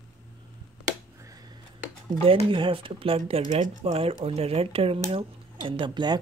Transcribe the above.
Then you have to plug the red wire on the red terminal and the black